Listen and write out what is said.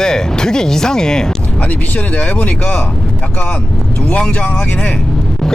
되게 이상해. 아니, 미션이 내가 해보니까 약간 좀 우왕좌왕하긴 해.